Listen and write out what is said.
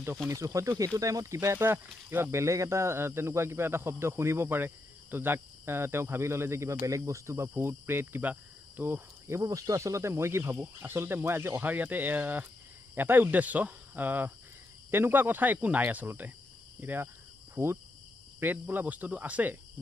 শুনিছোঁ, হয়তো সেইটো টাইমত কিবা এটা কিবা বেলেগ এটা তেনেকুৱা কিবা এটা শব্দ শুনিব পাৰে। তো যাক তেওঁ ভাবি ল'লে যে কিবা বেলেগ বস্তু বা ভূত প্ৰেত কিবা। তো এইবোৰ বস্তু আচলতে মই কি ভাবোঁ, আচলতে মই আজি অহাৰ ইয়াতে এটাই উদ্দেশ্য, তেনেকুৱা কথা একো নাই আচলতে। এতিয়া ভূত প্ৰেত বোলা বস্তুটো আছে।